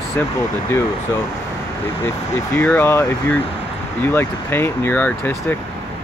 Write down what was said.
Simple to do. So if you like to paint and you're artistic,